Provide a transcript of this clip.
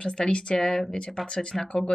Przestaliście, wiecie, patrzeć na kogoś.